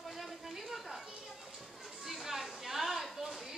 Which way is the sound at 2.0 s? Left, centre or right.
Centre.